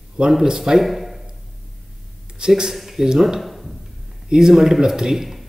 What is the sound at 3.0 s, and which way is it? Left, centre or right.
Speech, centre.